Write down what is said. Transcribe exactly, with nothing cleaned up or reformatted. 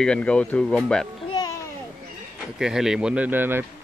We can go to Gombak. Ok, Hailey muốn lên, lên, lên.